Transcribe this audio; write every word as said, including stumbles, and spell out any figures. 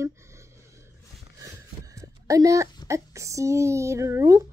أنا أكسر.